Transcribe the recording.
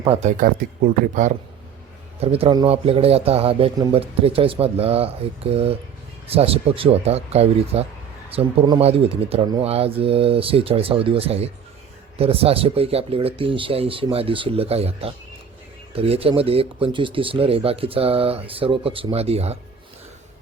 पाहताय Kartik poultry form. तर मित्रांनो, आपल्याकडे आता हा बॅच नंबर 43मधला एक 600 पक्षी होता कावेरीचा, संपूर्ण मादी होती मित्रांनो. आज 46वा दिवस आहे. तर 600पैकी आपल्याकडे 380 मादी शिल्लक आहे आता. तर याच्यामध्ये एक 25-30 नर आहे, बाकीचा सर्व पक्षी मादी हा.